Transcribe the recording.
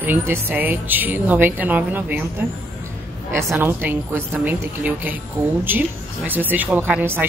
37, 99,90. Essa não tem coisa também, tem que ler o QR Code. Mas se vocês colocarem o site